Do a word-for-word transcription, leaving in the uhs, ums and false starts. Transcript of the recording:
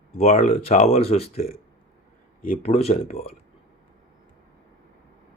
వాళ్ళు చావాల్సి వస్తే ఎప్పుడో చనిపోవాలి.